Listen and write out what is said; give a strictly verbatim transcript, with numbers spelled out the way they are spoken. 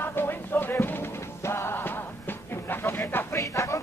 En Sobreursa y una croqueta frita con.